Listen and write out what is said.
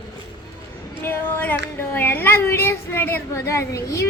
ನೀವು ನಮ್ಮದು ಎಲ್ಲ ವಿಡಿಯೋಸ್ ನೋಡಿರ್ಬೋದು, ಆದರೆ ಈ